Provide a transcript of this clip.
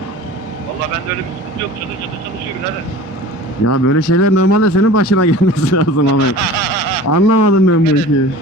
Vallahi bende öyle bir sıkıntı yok. Çatır çatır çalışıyor birader. Ya böyle şeyler normalde senin başına gelmesi lazım ama. Anlamadım ben bu işi.